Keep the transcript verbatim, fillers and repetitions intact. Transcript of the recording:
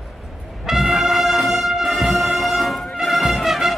(no speech)